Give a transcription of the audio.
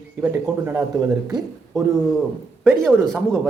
இவற்றை கொண்டு நடாத்துவதற்கு ஒரு பெரிய ஒரு சமூக